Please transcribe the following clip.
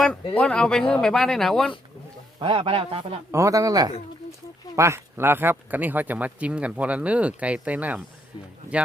อ้วนเอาไปฮื้อไปบ้านได้นะอ้วน ไปแล้วไปแล้วตาไปแล้ว อ๋อตั้งนั้นแหละ ไปแล้วครับกันนี้เขาจะมาจิ้มกันพอละเนื้อไก่ใต้น้ำ